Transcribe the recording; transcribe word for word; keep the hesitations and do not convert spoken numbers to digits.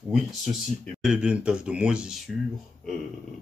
Oui, ceci est bel et bien une tache de moisissure. Euh,